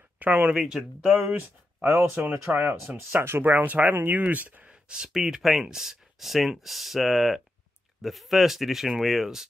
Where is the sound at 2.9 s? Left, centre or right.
Right.